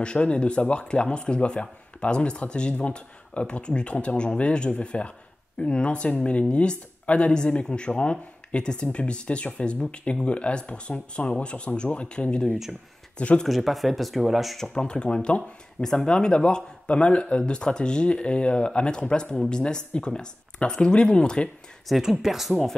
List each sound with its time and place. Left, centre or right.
0.0 s speech: centre
13.5 s speech: centre
14.6 s speech: centre
21.8 s speech: centre